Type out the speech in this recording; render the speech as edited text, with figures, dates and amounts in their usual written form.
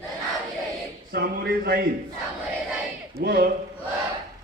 सामोरे जाईन व.